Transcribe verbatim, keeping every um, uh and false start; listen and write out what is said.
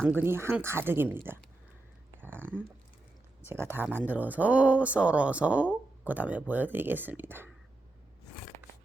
당근이 한 가득입니다. 자, 제가 다 만들어서 썰어서 그 다음에 보여드리겠습니다.